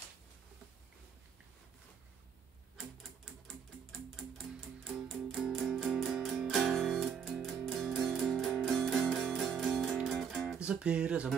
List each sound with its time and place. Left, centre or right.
2.8 s music: centre
10.6 s music: right